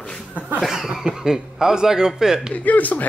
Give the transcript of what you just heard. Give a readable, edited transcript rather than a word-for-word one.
How's that going to fit? Give it some.